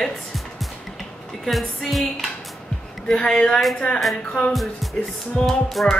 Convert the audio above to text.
You can see the highlighter, and it comes with a small brush.